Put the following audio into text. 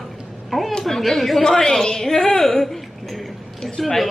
I don't know if I can get this. You want any? Maybe. It's a little.